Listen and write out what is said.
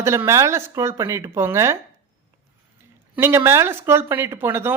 அதில் மேலே ஸ்க்ரோல் பண்ணிட்டு போங்க. நீங்கள் மேலே ஸ்க்ரோல் பண்ணிட்டு போனதும்